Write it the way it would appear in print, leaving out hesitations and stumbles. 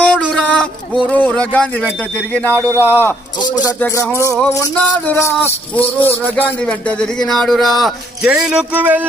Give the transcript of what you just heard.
రా ఊరూర గాంధీ వెంట తిరిగినాడురా. ఉప్పు సత్యాగ్రహంలో ఉన్నాడురా, ఊరూర గాంధీ వెంట తిరిగినాడురా. జైలుకు వెళ్ళి.